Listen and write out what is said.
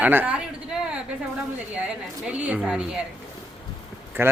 Sorry உடுத்துட்டா பேச விடாம தெரியாது என்ன, மெல்லிய சாரியா இருக்கு.